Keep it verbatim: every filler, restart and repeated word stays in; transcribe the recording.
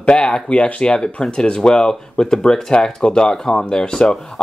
Back, we actually have it printed as well with the brick tactical dot com there. So.